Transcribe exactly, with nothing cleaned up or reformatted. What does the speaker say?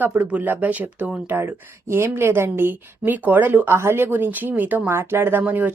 అప్పుడు బుల్లబ్బాయి చెప్తూ ఉంటాడు, ఏం లేదండి, మీ కోడలు అహల్య గురించి మీతో మాట్లాడదామని.